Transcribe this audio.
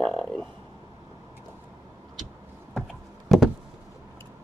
9.